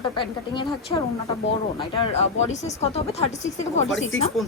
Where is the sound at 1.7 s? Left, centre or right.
Centre.